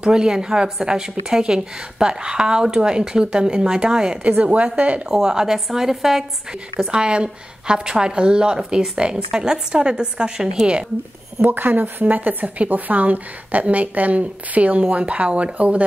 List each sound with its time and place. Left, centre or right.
0.0 s a woman's voice: centre
4.2 s a woman's voice: right
5.0 s a woman's voice: centre
6.9 s a woman's voice: right
11.4 s a woman's voice: right